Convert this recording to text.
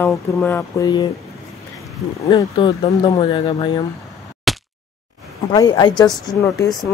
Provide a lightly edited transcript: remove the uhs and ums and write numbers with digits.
हूँ, फिर मैं आपको ये तो दम दम हो जाएगा भाई। हम भाई I just notice.